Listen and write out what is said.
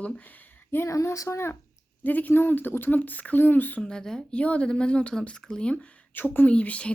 Yani ondan sonra dedi ki ne oldu dedi, utanıp sıkılıyor musun dedi. Yo dedim, neden utanıp sıkılayım? Çok mu iyi bir şey?